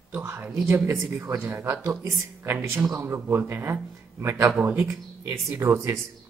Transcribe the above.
तो हाईली जब एसिडिक हो जाएगा तो इस कंडीशन को हम लोग बोलते हैं मेटाबॉलिक एसिडोसिस।